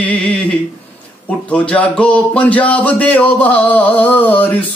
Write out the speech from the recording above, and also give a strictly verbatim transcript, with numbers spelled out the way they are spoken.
उठो जागो पंजाब दे ओ वारिसो।